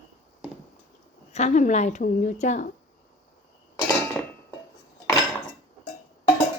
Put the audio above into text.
ค้างแหมหลายถุงอยู่เจ้า